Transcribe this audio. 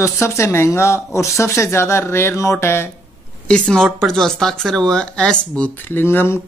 जो सबसे महंगा और सबसे ज्यादा रेयर नोट है, इस नोट पर जो हस्ताक्षर है वो है एस भूतलिंगम